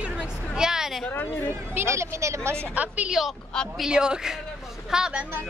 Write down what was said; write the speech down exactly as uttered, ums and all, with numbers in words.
Yani. Binelim binelim başa. Akbil yok. Akbil yok. Ha benden.